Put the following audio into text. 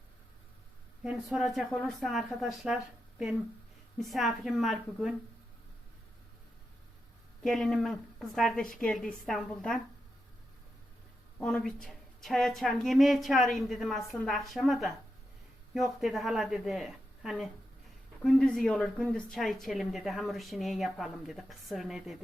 Beni soracak olursan arkadaşlar, benim misafirim var bugün. Gelinimin kız kardeşi geldi İstanbul'dan. Onu bir çaya çağır, yemeğe çağırayım dedim aslında akşama da. Yok dedi hala dedi, hani gündüz iyi olur, gündüz çay içelim dedi, hamur işi niye yapalım dedi, kısır ne dedi.